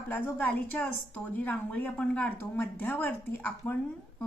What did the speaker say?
आपला जो गालिचा असतो, जी रांगोळी आपण काढतो, मध्यावरती आपण